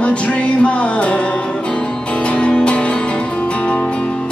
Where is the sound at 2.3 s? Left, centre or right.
Left.